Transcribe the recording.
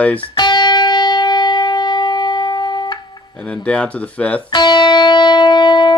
And then down to the fifth.